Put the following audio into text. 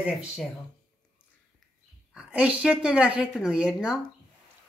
Ze všeho. A ještě teda řeknu jedno.